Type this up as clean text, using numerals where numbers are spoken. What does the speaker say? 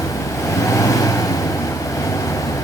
(no speech)